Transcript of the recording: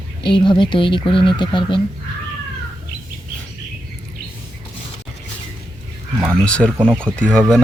এইভাবে তৈরি করে নিতে পারবেন। মানুষের কোনো ক্ষতি হবে না।